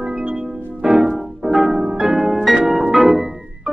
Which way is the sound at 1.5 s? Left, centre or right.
Centre.